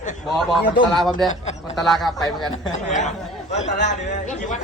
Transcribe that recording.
บอตลาผมเด้อตลาครับไปเหมือนกัน ว่าตลาดเนี่ย